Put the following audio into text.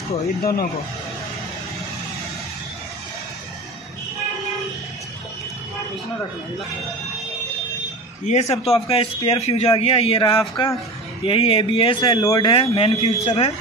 तो इन दोनों को इसमें रखना। ये सब तो आपका स्पेयर फ्यूज आ गया। ये रहा आपका, यही ABS है, लोड है, मेन फ्यूज सब है।